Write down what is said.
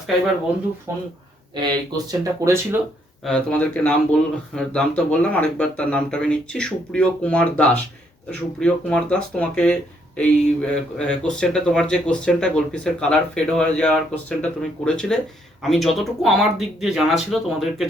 Subscriber বন্ধু phone এই কোশ্চেনটা করেছিল। তোমাদেরকে নাম তো বললাম, আরেকবার তার নামটা আমি নিচ্ছি, সুপ্রিয় কুমার দাস। সুপ্রিয় কুমার দাস, তোমাকে এই কোশ্চেনটা, তোমার যে কোশ্চেনটা গোলফিশের কালার ফেড হয়ে যাওয়ার কোশ্চেনটা তুমি করেছিলে, আমি যতটুকু আমার দিক দিয়ে জানা ছিল তোমাদেরকে।